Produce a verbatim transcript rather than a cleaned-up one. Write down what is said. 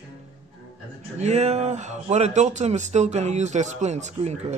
Yeah, but Adult Swim is still gonna use their split and screen credit.